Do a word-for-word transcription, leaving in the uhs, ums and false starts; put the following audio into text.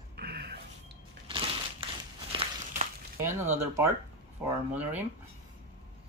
And another part for our monorim.